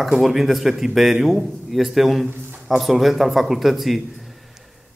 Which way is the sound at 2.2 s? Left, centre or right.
Right.